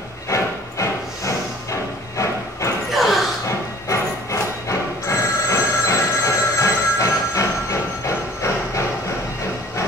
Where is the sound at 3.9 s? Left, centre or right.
Left.